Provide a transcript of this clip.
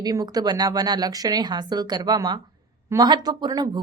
મુક્ત બનાવવાના લક્ષ્યને હાંસલ કરવામાં મહત્વપૂર્ણ.